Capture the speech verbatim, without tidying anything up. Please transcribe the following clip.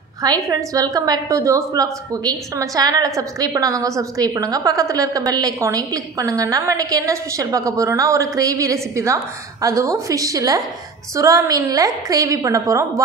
Hi friends, welcome back to Jo's Vlogs Cookings. நம்ம சேனலை subscribe பண்ணாதவங்க சப்ஸ்கிரைப் பண்ணுங்கள், பக்கத்தில் இருக்க பெல் ஐக்கானையும் கிளிக் பண்ணுங்கள். நம்ம இன்றைக்கி என்ன ஸ்பெஷல் பார்க்க போகிறோம்னா ஒரு கிரேவி ரெசிபி தான். அதுவும் ஃபிஷ்ஷில் சுறா மீனில் கிரேவி பண்ண போகிறோம்.